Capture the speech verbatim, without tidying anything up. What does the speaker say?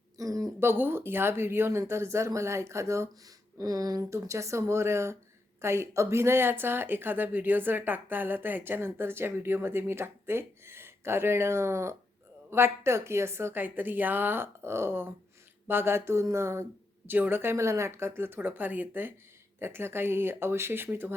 बघू ह्या व्हिडिओनंतर जर मला एखादं तुमच्यासमोर काही अभिनयाचा एखादा व्हिडिओ जर टाकता आला तर ह्याच्यानंतरच्या व्हिडिओमध्ये मी टाकते, कारण वाटतं की असं काहीतरी या भागातून जेवढं काही मला नाटकातलं थोडंफार येतं आहे त्यातला काही अवशेष मी तुम्हाला.